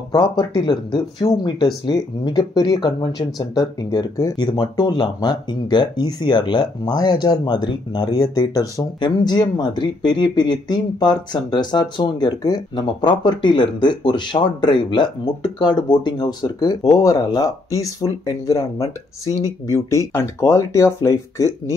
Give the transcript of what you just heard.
ப்ராப்பர்ட்டில இருந்து ஃபியூ மீட்டர்ஸ்லேயே மிகப்பெரிய convention centre இங்க இருக்கு. இது மட்டும் இல்லாம இங்க ECRல மாயாஜால் மாதிரி நிறைய தேட்டர்ஸும் MGM மாதிரி பெரிய பெரிய theme parks and ரெசார்ட்ஸும் இங்க இருக்கு. நம்ம ப்ராப்பர்ட்டில இருந்து ஒரு ஷார்ட் டிரைவ்ல முட்டுக்காடு போட்டிங் ஹவுஸ் இருக்கு. ஓவராலா peaceful environment, scenic beauty and quality of லைஃப்க்கு.